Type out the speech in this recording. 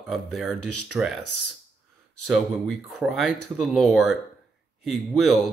of their distress. So when we cry to the Lord, he will